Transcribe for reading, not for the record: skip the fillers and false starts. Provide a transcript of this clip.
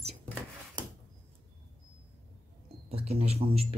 Porque nós vamos